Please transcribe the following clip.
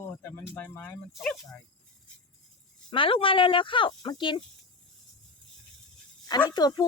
แต่มันใบไม้มันตกใจ มาลูกมาเร็วๆเข้า มากิน อันนี้ตัวผู้